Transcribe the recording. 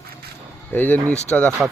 এই যে নিচটা দেখা।